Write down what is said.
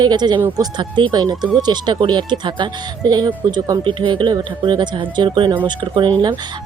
গেছে যে আমি উপোস থাকতেই পারি না, তবুও চেষ্টা করি আর কি থাকার। তো যাই হোক, পুজো কমপ্লিট হয়ে গেলো। এবার ঠাকুরের কাছে হাত জোর করে নমস্কার করে নিলাম।